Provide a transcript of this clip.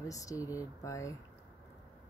Devastated by.